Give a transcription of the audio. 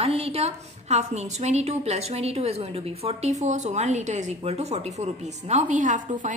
1 liter. Half means 22 plus 22 is going to be 44. So 1 liter is equal to 44 rupees. Now we have to find